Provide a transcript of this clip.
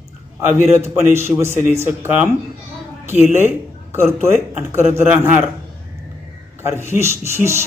अविरतपणे शिवसेनेचं काम केलंय, करतोय आणि करत राहणार. कारण ही ही.